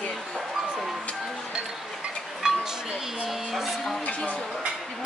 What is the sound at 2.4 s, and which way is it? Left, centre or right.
Clink, centre.